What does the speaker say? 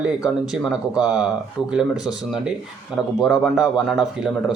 ఇక్కడ నుంచి మనకు ఒక 2 కిలోమీటర్స్ వస్తుందండి. మనకు బోరబండ 1.5 కిలోమీటర్.